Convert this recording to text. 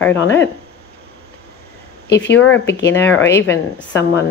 Coat on it. If you're a beginner or even someone